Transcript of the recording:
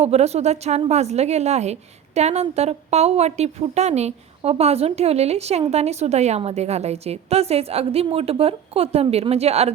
खोबरंसुद्धा छान भाजलं गेलं आहे. त्यानंतर पाव वाटी फुटाणे व भाजून ठेवलेले शेंगदाणेसुद्धा यामध्ये घालायचे. तसेच अगदी मूठभर कोथिंबीर म्हणजे.